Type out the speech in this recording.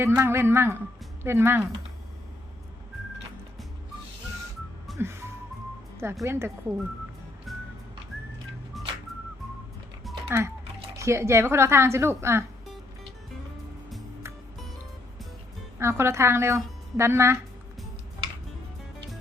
ล่นมั่งเล่นมั่ง เล่นมั่ง จากเล่นแต่ครู อ่ะเขี่ยใหญ่ไปคนละทางสิลูก อ่ะ เอาคนละทางเร็ว ดันมา